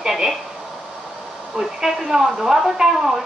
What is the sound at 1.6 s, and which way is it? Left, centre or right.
A woman's voice, centre.